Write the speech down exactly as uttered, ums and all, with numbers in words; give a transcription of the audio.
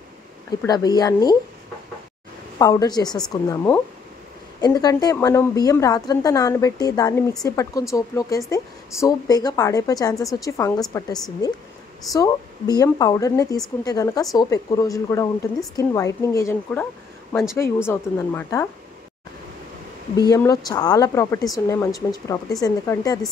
ఇప్పుడు ఆ బియ్యాన్ని పౌడర్ చేసేసుకుందాము. ఎందుకంటే మనం బియ్యం రాత్రంతా నానబెట్టి దాన్ని మిక్సీ పట్టుకొని సోప్లోకి వేస్తే సోప్ బేగా పాడైపోయే ఛాన్సెస్ వచ్చి ఫంగస్ పట్టేస్తుంది. సో బియ్యం పౌడర్నే తీసుకుంటే కనుక సోప్ ఎక్కువ రోజులు కూడా ఉంటుంది, skin whitening agent కూడా మంచిగా యూజ్ అవుతుందన్నమాట. బియ్యంలో చాలా ప్రాపర్టీస్ ఉన్నాయి, మంచి మంచి ప్రాపర్టీస్. ఎందుకంటే అది